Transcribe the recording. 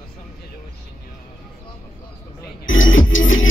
На самом деле очень выступление.